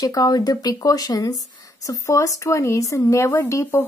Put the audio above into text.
Check out the precautions. So first one is never dip a